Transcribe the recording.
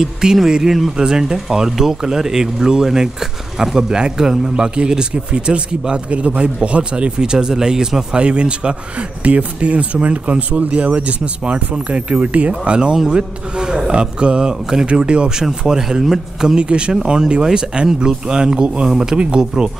ये तीन वेरिएंट में प्रेजेंट है और दो कलर, एक ब्लू एंड एक आपका ब्लैक कलर में। बाकी अगर इसके फीचर्स की बात करें तो भाई बहुत सारे फीचर्स है। लाइक इसमें 5 इंच का TFT instrument console दिया हुआ है जिसमें स्मार्टफोन कनेक्टिविटी है, अलॉन्ग विथ आपका connectivity option for helmet communication on device and Bluetooth and मतलब कि GoPro।